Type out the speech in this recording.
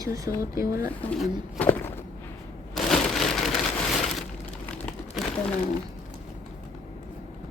Susuot eh, wala tong ano. Ito na.